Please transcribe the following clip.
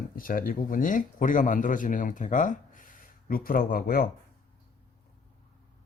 이제 이 부분이 고리가 만들어지는 형태가 루프라고 하고요.